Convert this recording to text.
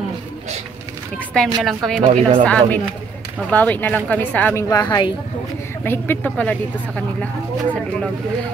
Next time na lang kami mag-inom sa amin. Mabawi na lang kami sa aming bahay. Mahigpit pa pala dito sa kanila, sa Dulag.